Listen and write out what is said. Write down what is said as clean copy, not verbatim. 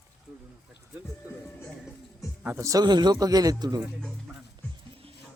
आता सगळे लोक गेले तुडून.